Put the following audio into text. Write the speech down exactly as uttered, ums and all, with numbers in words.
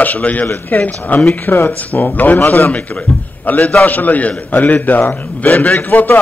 של הילד. כן. המקרה עצמו. לא, מה זה המקרה? הלידה של הילד. הלידה. ובעקבותיו.